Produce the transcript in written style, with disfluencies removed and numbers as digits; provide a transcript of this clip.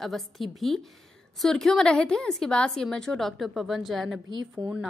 अवस्थी भी सुर्खियों में रहे थे। इसके बाद सीएमएचओ डॉक्टर पवन जैन भी फोन।